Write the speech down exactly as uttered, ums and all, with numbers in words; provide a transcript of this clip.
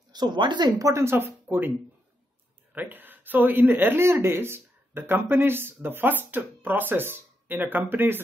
So what is the importance of coding, right? So in the earlier days, the companies, the first process in a company's